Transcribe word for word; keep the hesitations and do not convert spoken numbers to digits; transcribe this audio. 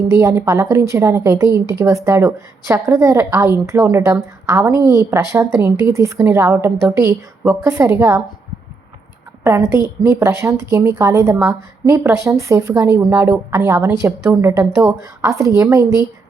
అని పలకరించడానికైతే ఇంటికి వస్తాడు. చక్రధర్ ఆ ఇంట్లో ఉండటం, అవని ప్రశాంత్ని ఇంటికి తీసుకుని రావటంతో ఒక్కసారిగా ప్రణతి, నీ ప్రశాంత్కి ఏమీ కాలేదమ్మా, నీ ప్రశాంత్ సేఫ్గానే ఉన్నాడు అని అవని చెప్తూ ఉండటంతో అసలు ఏమైంది?